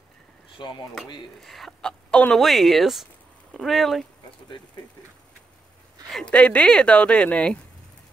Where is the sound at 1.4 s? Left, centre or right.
Centre.